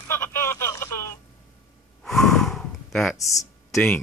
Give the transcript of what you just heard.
Whew, that stinks.